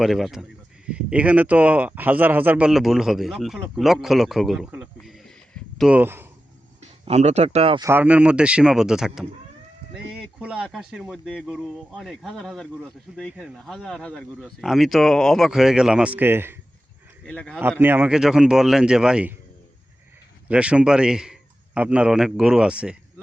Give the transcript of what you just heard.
বাথান। এখানে তো হাজার হাজার বললে ভুল হবে, লক্ষ লক্ষ গরু। তো আমরা তো একটা ফার্মের মধ্যে সীমাবদ্ধ থাকতাম। এই খোলা আকাশের মধ্যে গরু অনেক, হাজার হাজার গরু আছে, শুধু এইখানে না, হাজার হাজার গরু আছে। আমি তো অবাক হয়ে গেলাম আজকে আপনি আমাকে যখন বললেন যে ভাই রেশমবাড়ি আপনার অনেক গরু আছে।